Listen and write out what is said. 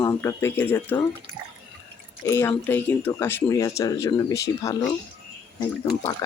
আমটা পেকে যেত। এই আমটাই কিন্তু কাশ্মীরি আচারের জন্য বেশি ভালো, একদম পাকা।